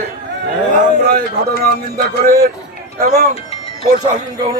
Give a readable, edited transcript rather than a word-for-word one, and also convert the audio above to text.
আমরা এই ঘটনার নিন্দা করে এবং প্রশাসনকে।